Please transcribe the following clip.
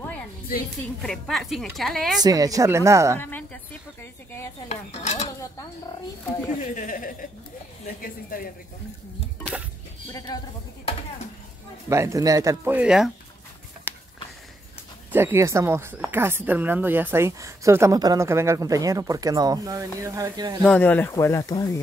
Sí. Y sin preparar, sin echarle eso. Sin echarle nada. Solamente así porque dice que a ella se le antojó, lo vio tan rico. Es que sí está bien rico. Voy a traer otro poquitito. Va, entonces mira, ahí está el pollo ya. Ya aquí ya estamos casi terminando, ya está ahí. Solo estamos esperando que venga el cumpleañero porque no. No ha venido, a ver quién es. No ha venido a la escuela todavía.